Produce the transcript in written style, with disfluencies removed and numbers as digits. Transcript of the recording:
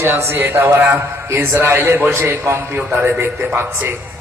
আছি, এটা ওরা ইসরায়েলে বসে কম্পিউটারে দেখতে পাচ্ছে।